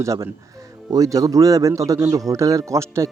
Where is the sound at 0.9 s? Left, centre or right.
Right.